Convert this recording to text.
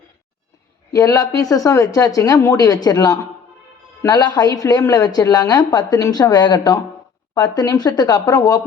எல்லா பீசஸும் வச்சாச்சுங்க. மூடி வச்சிடலாம். நல்லா ஹை ஃப்ளேமில் வச்சிடலாங்க. 10 நிமிஷம் வேகட்டும். 10 நிமிஷத்துக்கு அப்புறம் ஓப்பன்.